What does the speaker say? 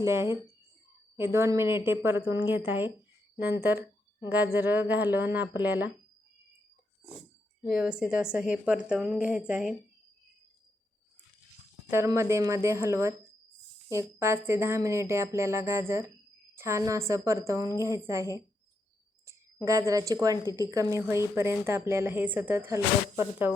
आहेत. हे 2 मिनिटे परतून घेत आहे. नंतर गाजरं घालून आपल्याला व्यवस्थित असं हे परतवून घ्यायचं आहे. तर मध्ये मध्ये हलवत एक 5 ते 10 मिनिटे आपल्याला गाजर छान असं परतवून घ्यायचं आहे. गाजराची क्वांटिटी कमी होईपर्यंत आपल्याला हे सतत हलवत परतवून.